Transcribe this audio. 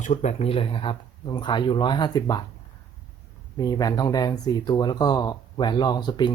ชุดแบบนี้เลยนะครับผมขายอยู่150 บาท มีแหวนทองแดง 4 ตัวแล้วก็แหวนรองสปริง